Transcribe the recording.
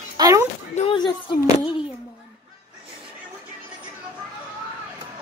I don't know if that's the medium one.